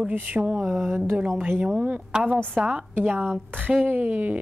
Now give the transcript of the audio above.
L'évolution de l'embryon. Avant ça, il y a un très